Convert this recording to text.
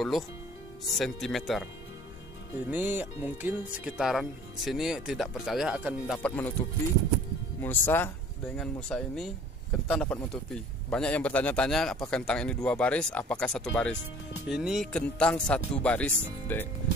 Cm. Ini mungkin sekitaran sini tidak percaya akan dapat menutupi mulsa. Dengan mulsa ini kentang dapat menutupi. Banyak yang bertanya-tanya apakah kentang ini dua baris, apakah satu baris. Ini kentang satu baris deh.